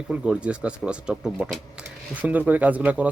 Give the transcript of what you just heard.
ফুল gorgeous কাজ করা আছে, top to bottom খুব সুন্দর করে কাজগুলো করা।